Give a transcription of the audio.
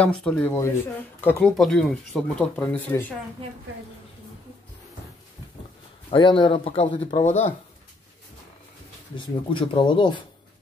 Что ли его или к окну подвинуть, чтобы мы тот пронесли. Хорошо, я пока. А я, наверное, пока вот эти провода. Здесь у меня куча проводов.